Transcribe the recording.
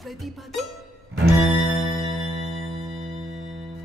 Ready, buddy?